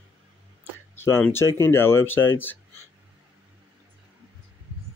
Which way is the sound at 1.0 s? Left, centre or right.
Centre.